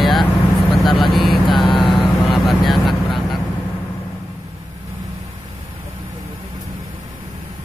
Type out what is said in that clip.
Ya, sebentar lagi Malabarnya akan berangkat.